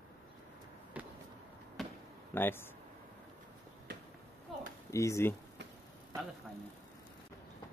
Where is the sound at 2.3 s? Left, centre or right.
Centre.